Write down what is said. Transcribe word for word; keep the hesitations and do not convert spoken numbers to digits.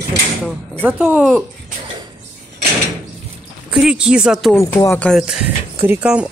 Зато крики затон квакают. Крикам.